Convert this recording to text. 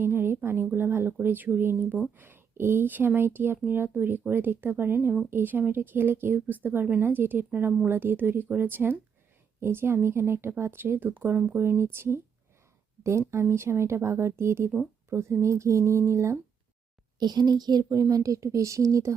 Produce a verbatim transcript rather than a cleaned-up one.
নাড়িয়ে পানিগুলো ভালো করে ঝরিয়ে নিব। এই সেমাইটি আপনারা তৈরি করে দেখতে পারেন এবং এই সেমাইটা খেলে কেউ বুঝতে পারবে না যে এটি আপনারা মূলা দিয়ে তৈরি করেছেন। এই যে আমি এখানে একটা পাত্রে দুধ গরম করে নিচ্ছি। দেন আমি সেমাইটা বাগার দিয়ে দিব। প্রথমেই ঘি নিয়ে নিলাম। এখানে ঘিয়ের পরিমাণটা একটু বেশি নিতে।